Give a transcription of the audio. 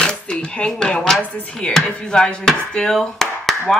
Let's see, Hangman, why is this here? If you guys are still watching.